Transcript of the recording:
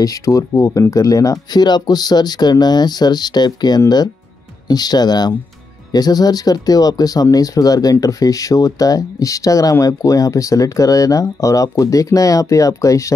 Store को open कर लेना। फिर आपको सर्च करना है, सर्च टैब के अंदर इंस्टाग्राम। जैसे सर्च करते हो आपके सामने इस प्रकार का इंटरफेस शो होता है। इंस्टाग्राम ऐप को यहाँ पे सेलेक्ट कर लेना और आपको देखना है यहाँ पे आपका।